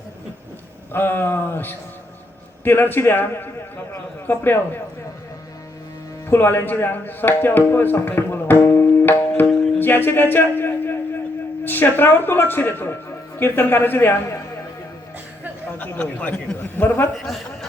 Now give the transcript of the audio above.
टेलरची ध्यान कपड्यावर, फुलवाल्यांची ध्यान सत्यावर, तो सप्ताह बोलव. ज्याच्या त्याच्या क्षेत्रावर तो लक्ष देतो. कीर्तनकाराचे ध्यान बरोबर.